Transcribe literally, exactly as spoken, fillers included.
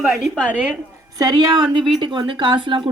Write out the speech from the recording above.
அடிப்பார். சரியாக வந்து வீட்டுக்கு வந்து காசுலாம்.